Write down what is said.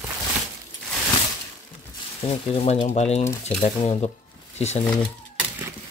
Ini kiriman yang paling jelek nih untuk season ini.